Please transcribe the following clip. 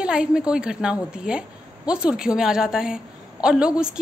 Life में कोई घटना होती है वो सुर्खियों में आ जाता है और लोग उसकी।